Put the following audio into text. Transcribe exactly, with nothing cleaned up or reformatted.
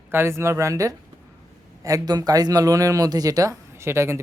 Charisma ব্র্যান্ডের, একদম charisma লোনের মধ্যে যেটা, সেটা কিন্তু।